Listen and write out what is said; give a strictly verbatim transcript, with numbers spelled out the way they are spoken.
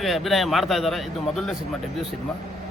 ಅಭಿನಯ ಮಾಡ್ತಾ ಇದ್ದಾರೆ. ಇದು ಮೊದಲನೇ cinema, debut cinema.